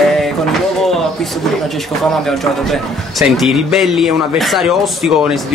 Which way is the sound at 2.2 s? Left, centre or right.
Centre.